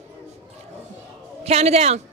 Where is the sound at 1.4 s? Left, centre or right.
Right.